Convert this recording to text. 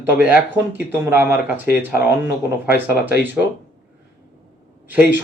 তবে এখন কি তোমরা আমার কাছে এছাড়া অন্য কোনো ফয়সালা চাইছো? সেই।